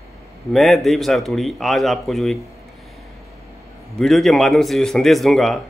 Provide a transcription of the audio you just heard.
मैं देवी प्रसाद रतूड़ी आज आपको जो एक वीडियो के माध्यम से जो संदेश दूंगा।